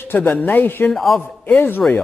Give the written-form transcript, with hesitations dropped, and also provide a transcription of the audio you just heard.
To the nation of Israel.